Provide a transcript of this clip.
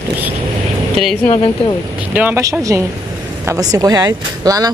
R$3,98. Deu uma baixadinha. Tava R$5. Lá na